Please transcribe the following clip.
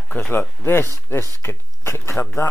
Because look, this could come that